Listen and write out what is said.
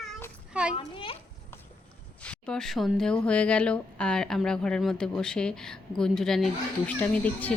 High. এরপর সন্ধেও হয়ে গেল, আর আমরা ঘরের মধ্যে বসে গুঞ্জুরানির দুষ্টামি দেখছি।